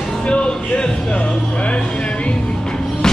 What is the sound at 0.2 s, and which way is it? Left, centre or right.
Speech, left.